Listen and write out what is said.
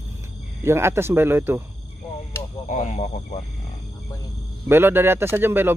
Yang atas Mbak Elo itu. Allahu Akbar. Apa nih? Mbak Elo dari atas aja Mbak Elo.